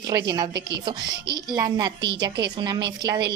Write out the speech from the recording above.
Rellenas de queso, y la natilla, que es una mezcla de